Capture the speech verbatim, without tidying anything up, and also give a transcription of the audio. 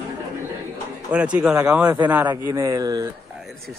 Bueno, chicos, acabamos de cenar aquí en el... A ver si